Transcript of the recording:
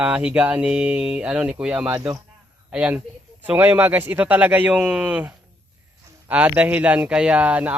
Higaan ni Kuya Amado. Ayan. So ngayon mga guys, ito talaga yung dahilan kaya na.